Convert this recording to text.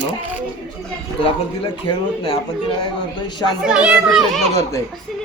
तर आपण तिला खेळवत नाही, आपण तिला काय करतोय, शांत करण्याचा प्रयत्न करतोय.